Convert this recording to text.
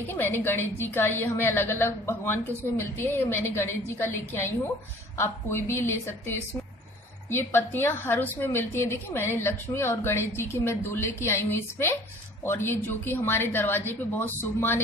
देखिए मैंने गणेश जी का, ये हमें अलग अलग भगवान के उसमें मिलती है, ये मैंने गणेश जी का लेके आई हूँ, आप कोई भी ले सकते हो। इसमें ये पत्तियां हर उसमें मिलती हैं। देखिए मैंने लक्ष्मी और गणेश जी की मैं दो लेके आई हूँ इसमें, और ये जो कि हमारे दरवाजे पे बहुत शुभ माने।